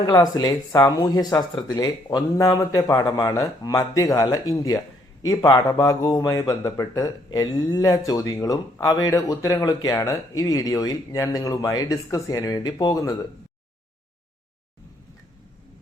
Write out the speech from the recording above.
ക്ലാസ്സിലെ സാമൂഹ്യശാസ്ത്രത്തിലെ ഒന്നാമത്തെ പാഠമാണ് മധ്യകാല ഇന്ത്യ. ഈ പാഠഭാഗവുമായി ബന്ധപ്പെട്ട് എല്ലാ ചോദ്യങ്ങളും അവയുടെ ഉത്തരങ്ങളൊക്കെയാണ് ഈ വീഡിയോയിൽ ഞാൻ നിങ്ങളുമായി ഡിസ്കസ് ചെയ്യാൻ വേണ്ടി പോകുന്നത്.